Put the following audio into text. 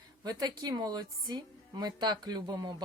Ви такі молодці, ми так любимо.